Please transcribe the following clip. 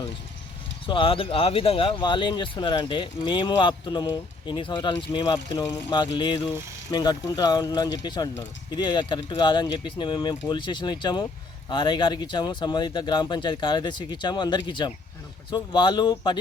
నుంచి. సో ఆ విధంగా వాళ్ళు ఏం చేస్తున్నారంటే, మేము ఆపుతున్నాము, ఎన్ని సంవత్సరాల నుంచి మేము ఆపుతున్నాము, మాకు లేదు, మేము కట్టుకుంటా ఉంటున్నాం అని చెప్పేసి అంటున్నారు. ఇది కరెక్ట్ కాదని చెప్పేసి మేము పోలీస్ స్టేషన్లో ఇచ్చాము, ఆర్ఐ గారికి ఇచ్చాము, సంబంధిత గ్రామ పంచాయతీ కార్యదర్శికి ఇచ్చాము, అందరికి ఇచ్చాము. సో వాళ్ళు.